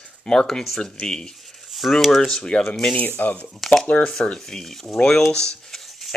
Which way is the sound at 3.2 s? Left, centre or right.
Left.